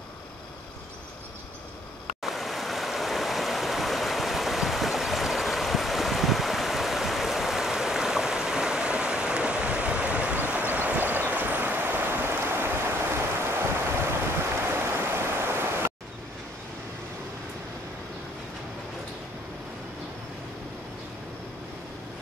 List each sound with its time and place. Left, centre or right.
2.2 s stream: centre; by 10.6 s right
10.7 s vehicle: right
14.9 s a sound: right